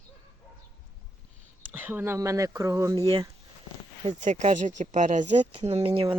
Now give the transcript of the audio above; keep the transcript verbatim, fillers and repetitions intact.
Вона в мене кругом є. Це кажуть і паразит, але мені вона.